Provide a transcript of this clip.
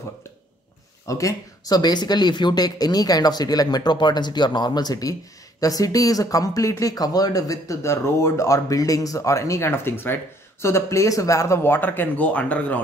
Okay, so basically if you take any kind of city like metropolitan city or normal city, the city is completely covered with the road or buildings or any kind of things, right? So the place where the water can go underground.